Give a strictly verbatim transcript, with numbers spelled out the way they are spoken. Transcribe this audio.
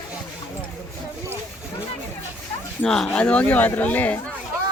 ಹಾಂ, ಅದು ಹೋಗಿ ಅದರಲ್ಲಿ.